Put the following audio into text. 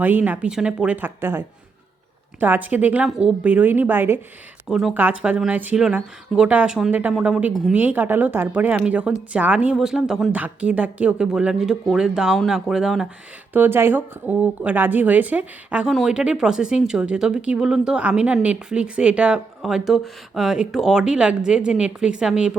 হয়ই না, পিছনে পড়ে থাকতে হয়। তো আজকে দেখলাম ও বেরোয়নি বাইরে, কোনো কাজ ফাজ মনে হয় ছিল না, গোটা সন্ধ্যেটা মোটামুটি ঘুমিয়েই কাটালো। তারপরে আমি যখন চা নিয়ে বসলাম তখন ধাক্কিয়ে ধাক্কিয়ে ওকে বললাম যে একটু করে দাও না, করে দাও না। তো যাই হোক, ও রাজি হয়েছে। এখন ওইটারই প্রসেসিং চলছে। তবে কী বলুন তো, আমি না নেটফ্লিক্সে, এটা হয়তো একটু অডই লাগছে যে নেটফ্লিক্সে আমি এই